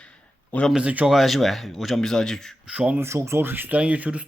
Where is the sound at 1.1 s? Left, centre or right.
Centre.